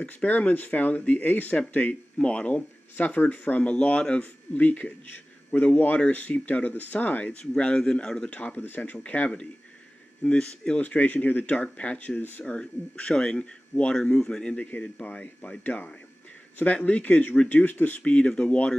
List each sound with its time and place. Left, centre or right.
0.0 s speech: left
7.2 s speech: centre
8.3 s speech: left
10.2 s speech: centre
10.8 s a man's voice: left
14.7 s speech: left
18.0 s speech: left